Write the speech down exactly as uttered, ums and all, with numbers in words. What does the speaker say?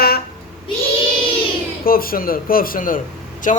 খুব সুন্দর, খুব সুন্দর।